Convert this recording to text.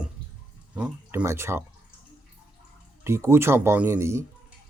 နော်ဒီမှာ6ဒီ96ပေါင်းခြင်းဒီ